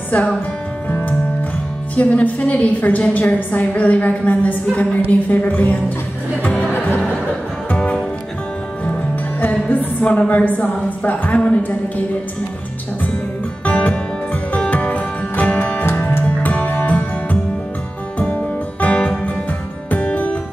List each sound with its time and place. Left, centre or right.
0.8 s music: left
2.0 s a woman's voice: left
7.7 s music: centre
9.4 s music: left
10.0 s a woman's voice: left
13.7 s music: left
18.8 s music: left